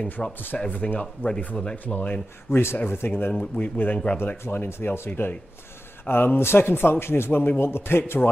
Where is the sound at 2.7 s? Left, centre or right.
Left.